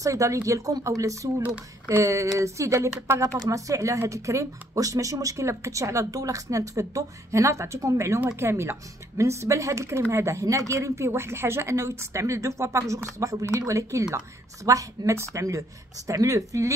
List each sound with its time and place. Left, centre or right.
0.0 s speech: right